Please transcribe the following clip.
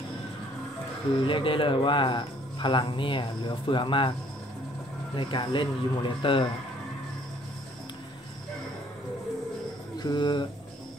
คือเรียกได้เลยว่าพลังเนี่ยเหลือเฟือมาก ในการเล่น Emulator คือ